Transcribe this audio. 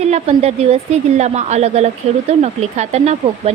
છેલ્લા 15 દિવસથી જિલ્લામાં અલગ અલગ ખેડૂતો નકલી ખાતરના ભોગ બન્યા.